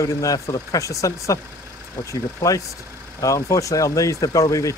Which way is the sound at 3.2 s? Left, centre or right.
Left.